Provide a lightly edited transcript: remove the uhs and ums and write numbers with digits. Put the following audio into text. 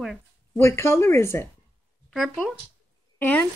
What color is it? Purple and